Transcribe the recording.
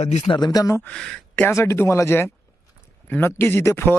दिसणार. तर मित्रांनो, त्यासाठी तुम्हाला जे आहे नक्कीच इथे.